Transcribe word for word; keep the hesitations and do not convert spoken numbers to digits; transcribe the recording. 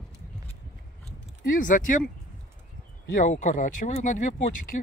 И затем я укорачиваю на две почки.